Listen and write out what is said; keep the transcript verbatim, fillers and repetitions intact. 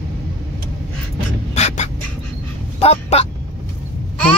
Papa. Papa.